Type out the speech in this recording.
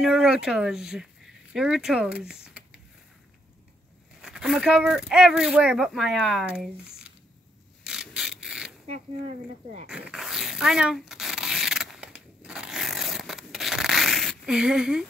Naruto's. Naruto's. I'm gonna cover everywhere but my eyes. I don't have enough of that. I know.